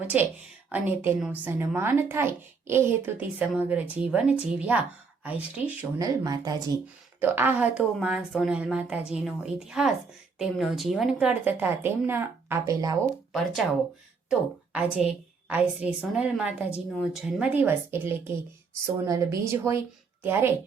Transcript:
છે અને તેનું સન્માન થાય એ હેતુથી સમગ્ર જીવન જીવ્યા આઈ શ્રી સોનલ માતાજી. તો આ હતો મા સોનલ માતાજીનો ઇતિહાસ, તેમનો જીવનકાળ તથા તેમના આપેલાઓ પરચાઓ. તો આજે આઈ શ્રી સોનલ માતાજીનો જન્મદિવસ એટલે કે સોનલ બીજ હોય ત્યારે.